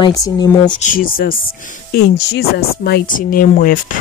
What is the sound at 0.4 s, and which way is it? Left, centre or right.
Speech, centre.